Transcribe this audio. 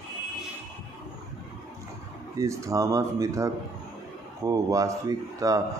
इस थॉमस मिथक को वास्तविकता।